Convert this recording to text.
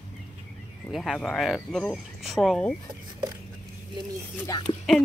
We have our little troll. Let me see that. And